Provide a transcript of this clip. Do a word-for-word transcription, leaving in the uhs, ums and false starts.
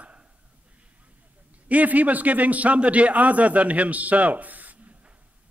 If he was giving somebody other than himself,